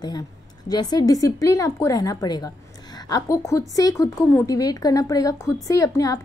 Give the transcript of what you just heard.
हैं। जैसे डिसिप्लिन आपको रहना पड़ेगा, आपको खुद से ही खुद को मोटिवेट करना पड़ेगा, खुद से ही अपने आप।